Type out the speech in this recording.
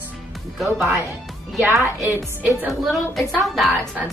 Go buy it. Yeah, it's not that expensive.